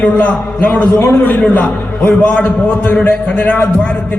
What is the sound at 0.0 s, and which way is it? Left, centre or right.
A man's voice, left.